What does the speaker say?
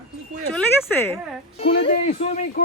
চলে গেছে। খুলে দেই সুইমিং।